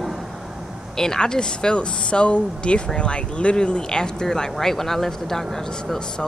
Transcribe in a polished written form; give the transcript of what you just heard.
And I just felt so different, like literally after, like right when I left the doctor, I just felt so